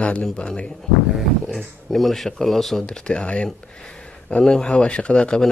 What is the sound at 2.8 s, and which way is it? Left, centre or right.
A man's voice, centre.